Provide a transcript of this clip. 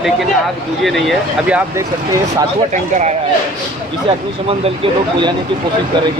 लेकिन आग बुझी नहीं है। अभी आप देख सकते हैं, सातवां टैंकर आया है, जिसे अग्निशमन दल के लोग बुझाने की कोशिश कर रहे हैं।